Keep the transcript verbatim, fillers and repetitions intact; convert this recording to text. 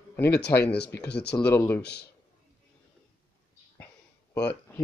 I need to tighten this because it's a little loose. But